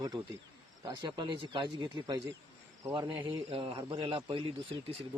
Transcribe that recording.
घट होते. तर अशी आपल्याला याची काळजी घेतली पाहिजे. फवारण्या हे हरभऱ्याला पहिली, दुसरी, तिसरी.